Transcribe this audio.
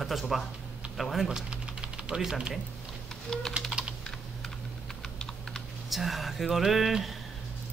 갖다 줘봐 라고 하는 거죠, 서비스한테. 자, 그거를.